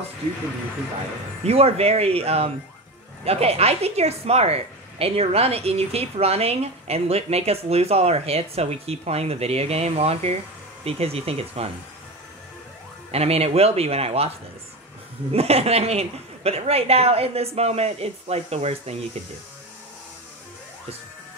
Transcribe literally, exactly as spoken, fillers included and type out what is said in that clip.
Stupid do you think I am? You are very, um... Okay, I think you're smart, and you're running, and you keep running, and lo- make us lose all our hits so we keep playing the video game longer, because you think it's fun. And I mean, it will be when I watch this. I mean, but right now, in this moment, it's like the worst thing you could do. Just...